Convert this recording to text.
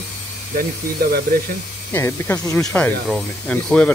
Then you feel the vibration. Yeah, because it was misfiring probably. And whoever